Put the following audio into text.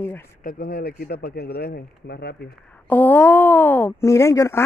Esta cosa se le quita para que engruesen más rápido. Oh, miren, yo...